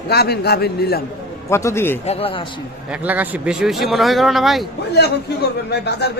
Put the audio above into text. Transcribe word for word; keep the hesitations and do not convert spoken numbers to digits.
গাভিন গাভিন নিলাম। কত দিয়ে? এক লাখ আশি। এক লাখ আশি। বেশি বেশি মনে হয়ে গেল না ভাই? এখন কি করবেন ভাই, বাজার।